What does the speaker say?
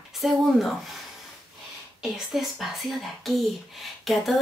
Segundo, este espacio de aquí, que a todo